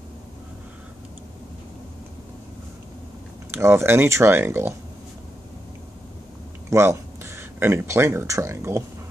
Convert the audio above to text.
Of any triangle, well, any planar triangle.